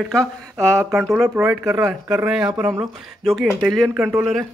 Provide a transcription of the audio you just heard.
का controller provide कर रहे हैं यहाँ पर हम लोग, जो कि इंटेलिजेंट कंट्रोलर है।